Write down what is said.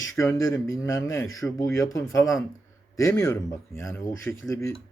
İş gönderin bilmem ne şu bu yapın falan demiyorum bakın. Yani o şekilde bir